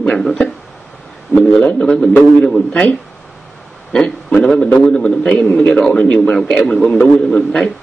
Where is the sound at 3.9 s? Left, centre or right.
Centre.